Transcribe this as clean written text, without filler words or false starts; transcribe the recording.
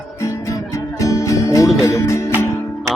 കൂടുതലും.